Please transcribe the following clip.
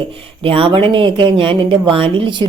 രാവണനെയൊക്കെ ഞാൻ എന്റെ വാലിൽ.